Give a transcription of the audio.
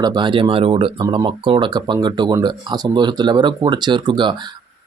ഭാര്യമാരോട്, നമ്മുടെ മക്കളോടൊക്കെ പങ്കിട്ടുകൊണ്ട് ആ സന്തോഷത്തിൽ അവരെ കൂടെ ചേർക്കുക.